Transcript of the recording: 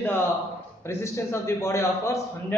The resistance of the body offers 100.